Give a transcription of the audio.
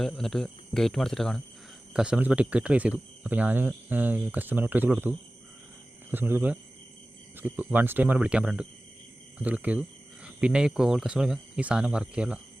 എന്നിട്ട് gate അടച്ചിട്ടേക്കാണ്. Customer ഇപ്പോൾ ticket raise ചെയ്തു. അപ്പോൾ ഞാൻ കസ്റ്റമർ ട്രേസബിൾ കൊടുത്തു. കസ്റ്റമർ ഇപ്പോൾ skip once timer വിളിക്കാൻ പറഞ്ഞിട്ടുണ്ട്. അത് ക്ലിക്ക് ചെയ്തു. പിന്നെ ഈ കോൾ കസ്റ്റമർ ഈ സാധനം വർക്ക് ചെയ്യില്ല.